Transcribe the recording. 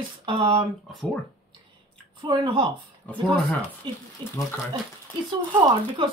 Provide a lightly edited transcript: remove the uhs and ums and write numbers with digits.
A 4? 4.5. A 4.5. Okay. It's so hard because.